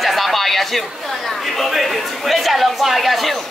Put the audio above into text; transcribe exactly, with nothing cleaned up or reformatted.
食三百个举手。欲食两百个举手。